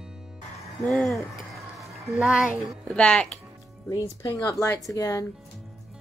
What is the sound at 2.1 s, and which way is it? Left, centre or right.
Speech, centre.